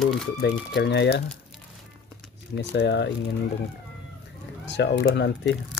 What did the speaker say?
Untuk bengkelnya ya. Ini saya ingin bongkar. Insya Allah nanti.